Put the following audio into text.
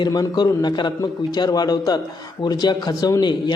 निर्माण करून नकारात्मक विचार वाढवतात. ऊर्जा खचवणे.